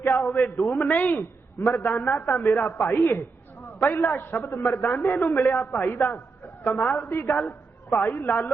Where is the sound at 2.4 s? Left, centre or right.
Left.